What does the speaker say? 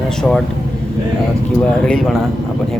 Short किंवा reel म्हणा, आपण हे.